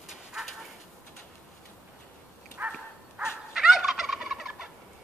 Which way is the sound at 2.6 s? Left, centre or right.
Right.